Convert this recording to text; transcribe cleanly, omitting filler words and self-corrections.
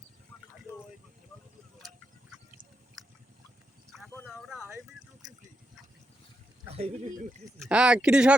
হ্যাঁ, কৃষক।